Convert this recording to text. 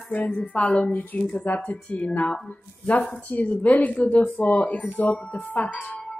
Friends, follow me drink that tea now. That tea is very good for absorb the fat.